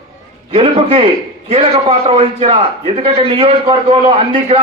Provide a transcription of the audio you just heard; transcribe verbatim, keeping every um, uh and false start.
గెలుపుకి కీలక పాత్ర వహించిన, ఎందుకంటే నియోజకవర్గంలో అన్ని గ్రామాల.